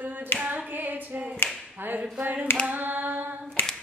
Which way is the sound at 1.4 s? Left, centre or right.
Left.